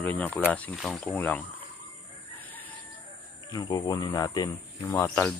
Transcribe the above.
Ganyang klaseng kangkong lang yung kukunin natin. Yung mga talbos.